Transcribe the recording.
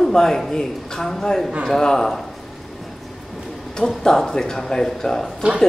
前に考えるか、撮った後で考えるか、撮って。